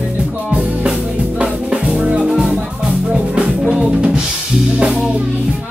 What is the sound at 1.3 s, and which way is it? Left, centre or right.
Music, right.